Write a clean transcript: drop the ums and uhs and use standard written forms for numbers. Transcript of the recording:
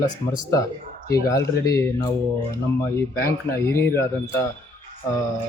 ಸ್ಮರಿಸ್ತಾ, ಈಗ ಆಲ್ರೆಡಿ ನಾವು ನಮ್ಮ ಈ ಬ್ಯಾಂಕ್ನ ಹಿರಿಯರಾದಂಥ.